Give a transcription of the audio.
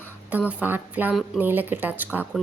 తమ ప్లాట్ఫామ్ నేలకి టచ్ కాకుండా.